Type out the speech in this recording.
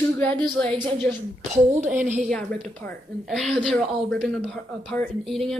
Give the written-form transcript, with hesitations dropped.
Two grabbed his legs and just pulled, and he got ripped apart. And they were all ripping him apart and eating him.